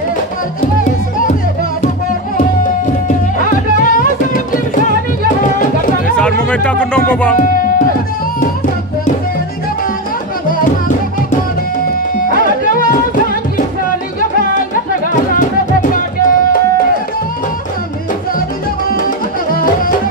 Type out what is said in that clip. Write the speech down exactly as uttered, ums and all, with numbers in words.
Ndeysaan mu ngay takk ndombo ba.